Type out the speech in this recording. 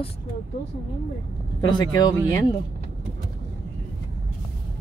Los dos son hombres. Pero se quedó viendo.